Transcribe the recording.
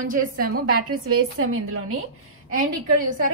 On చేస్తాము, batteries వేస్తాము ఇందులోని. అండ్ ఇక్కడ చూసారా?